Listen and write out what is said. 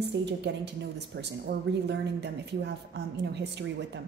Stage of getting to know this person or relearning them if you have, you know, history with them.